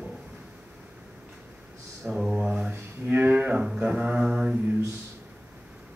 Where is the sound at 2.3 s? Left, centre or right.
Centre.